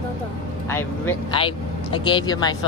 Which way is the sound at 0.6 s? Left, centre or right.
Centre.